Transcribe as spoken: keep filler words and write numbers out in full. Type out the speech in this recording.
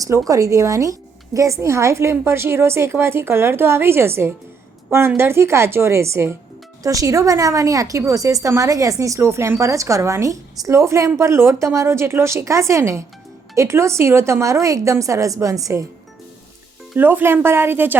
Slow કરી દેવાની. ગેસની હાઈ ફ્લેમ પર શીરો શેકવાથી કલર તો આવી જશે, પણ અંદરથી કાચો રહેશે. તો શીરો બનાવવાની આખી પ્રોસેસ તમારે ગેસની સ્લો ફ્લેમ પર જ કરવાની. સ્લો ફ્લેમ પર લોટ તમારો જેટલો શેકાશે ને એટલો જ શીરો તમારો એકદમ સરસ બનશે. લો ફ્લેમ પર આ રીતે.